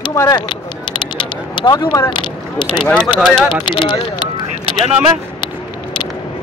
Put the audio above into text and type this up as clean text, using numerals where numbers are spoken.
क्यों मारा है? बताओ क्यों मारा है? उसने फांसी दी है। क्या नाम है?